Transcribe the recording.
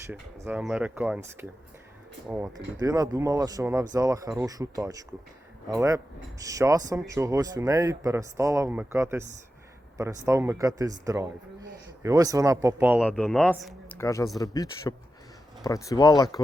За американські. От, людина думала, що вона взяла хорошу тачку. Але з часом чогось у неї перестав вмикатись драйв. І ось вона попала до нас, каже: "Зробіть, щоб працювала".